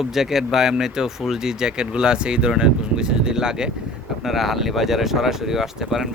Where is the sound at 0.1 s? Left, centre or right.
Centre.